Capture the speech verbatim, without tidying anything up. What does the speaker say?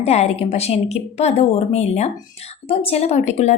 ആയിരിക്കും, പക്ഷേ എനിക്കിപ്പോൾ അത് ഓർമ്മയില്ല. അപ്പം ചില പർട്ടിക്കുലർ.